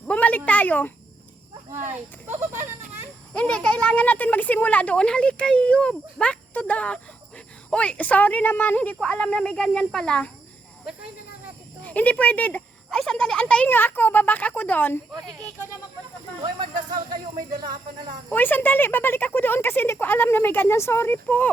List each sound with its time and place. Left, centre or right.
0.1 s speech: centre
1.7 s speech: right
3.3 s speech: centre
11.8 s speech: centre
12.9 s speech: centre
13.7 s speech: left
15.1 s speech: right
17.5 s speech: right
18.3 s speech: left